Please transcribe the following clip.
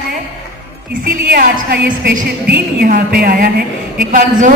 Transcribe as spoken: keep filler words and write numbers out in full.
है, इसीलिए आज का ये स्पेशल दिन यहाँ पे आया है। एक बार जोर।